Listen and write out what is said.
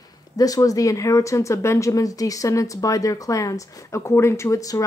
This was the inheritance of Benjamin's descendants by their clans, according to its surrounding.